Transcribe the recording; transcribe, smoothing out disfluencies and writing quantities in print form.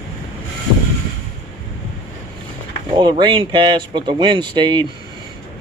Well, the rain passed, but the wind stayed.